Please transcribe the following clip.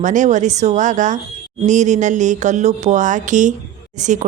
ಮನೆ ಒರೆಸುವಾಗ ನೀರಿನಲ್ಲಿ ಕಲ್ಲುಪ್ಪು ಹಾಕಿ.